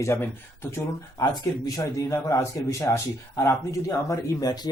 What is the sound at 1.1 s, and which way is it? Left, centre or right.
A man's voice, left.